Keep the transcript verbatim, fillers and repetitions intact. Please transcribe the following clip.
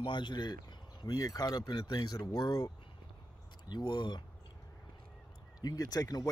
Remind you that when you get caught up in the things of the world, you uh, you can get taken away.